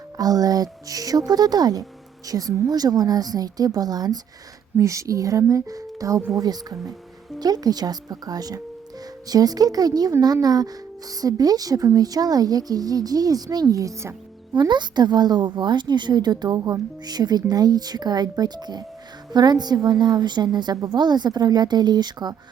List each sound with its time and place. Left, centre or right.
0.2 s speech: right
2.2 s speech: right
4.8 s speech: right
6.3 s speech: right
14.5 s a woman's voice: right